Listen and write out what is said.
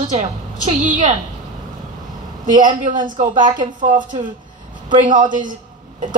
者去医院。 The ambulance go back and forth to bring all the